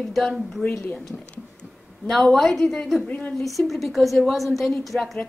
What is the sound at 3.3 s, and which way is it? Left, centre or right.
A woman's voice, centre.